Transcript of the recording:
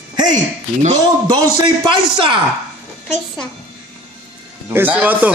Hey, no. Don't say paisa. Paisa. Este vato.